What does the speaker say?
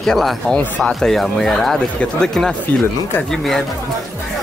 Que é lá. Ó um fato aí, a mulherada fica tudo aqui na fila. Nunca vi mulher.